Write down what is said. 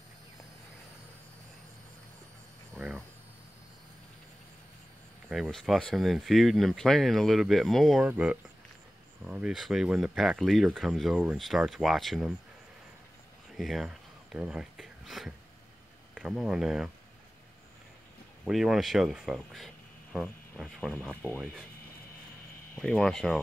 Well, they was fussing and feuding and playing a little bit more, but obviously when the pack leader comes over and starts watching them, yeah, they're like, come on now. What do you want to show the folks? Huh? That's one of my boys. What do you want to show